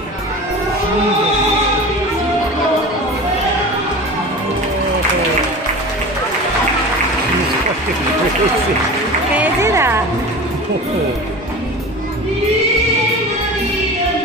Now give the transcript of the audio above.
She's fucking crazy. Can you see that?